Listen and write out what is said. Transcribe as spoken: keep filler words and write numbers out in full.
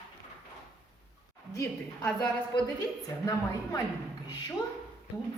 Діти, а зараз подивіться на мої малюнки, що тут.